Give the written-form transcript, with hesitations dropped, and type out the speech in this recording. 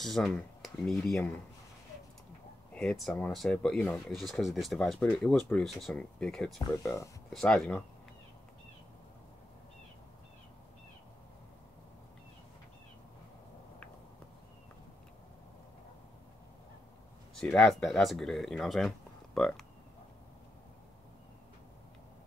Is some medium hits, I want to say, but you know, it's just because of this device. But it was producing some big hits for the size, you know. See, that's a good hit, you know what I'm saying? But.